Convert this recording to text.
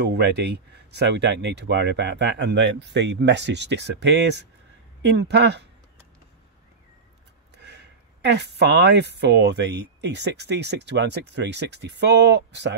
Already, so we don't need to worry about that, and the message disappears. INPA. F5 for the E60, 61, 63, 64. So